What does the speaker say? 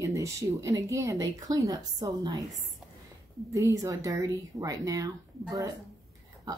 In this shoe. And again, they clean up so nice. These are dirty right now, but I